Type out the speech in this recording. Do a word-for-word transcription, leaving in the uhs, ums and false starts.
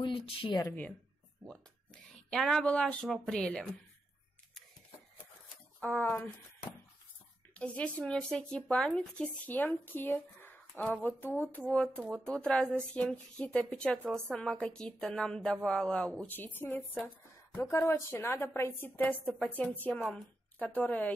Были черви. Вот. И она была аж в апреле. А, здесь у меня всякие памятки, схемки. А, вот тут вот, вот тут разные схемки. Какие-то я печатала сама, какие-то нам давала учительница. Ну, короче, надо пройти тесты по тем темам, которые